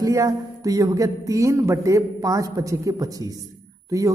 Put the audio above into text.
लिया तो ये हो गया 3/5 पचे के 25, तो ये।